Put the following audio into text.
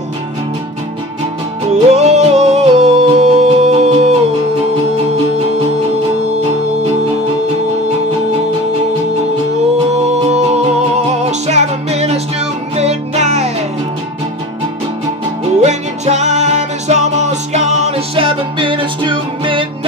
Oh, 7 minutes to midnight. When your time is almost gone, it's 7 minutes to midnight.